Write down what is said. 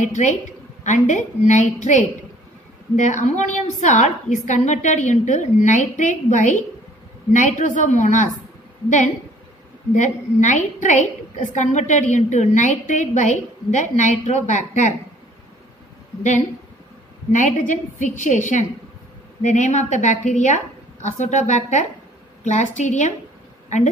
Nitrate and nitrate. The ammonium salt is converted into nitrate by Nitrosomonas. Then the nitrite is converted into nitrate by the Nitrobacter. Then nitrogen fixation. The name of the bacteria Azotobacter, Clostridium and